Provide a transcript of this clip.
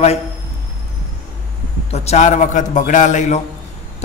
તો 4 વખત બગડા લઈ લો.